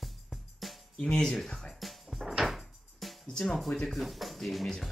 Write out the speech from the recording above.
イメージより高い。1万超えてくっていうイメージが。